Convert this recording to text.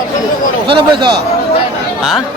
95। হ্যাঁ?